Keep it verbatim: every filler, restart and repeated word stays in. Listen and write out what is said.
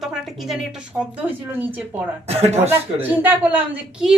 তখন একটা কি জানি একটা শব্দ হয়েছিল নিচে পড়ার। ঠাস করে। চিন্তা করলাম যে কি।